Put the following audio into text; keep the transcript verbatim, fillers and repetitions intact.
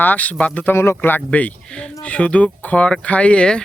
ঘাস বাধ্যতামূলক লাগবেই, শুধু খড় খাইয়ে।